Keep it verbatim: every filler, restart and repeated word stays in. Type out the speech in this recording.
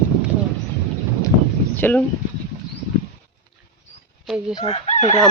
তো চলুন, এই যে সব গ্রাম।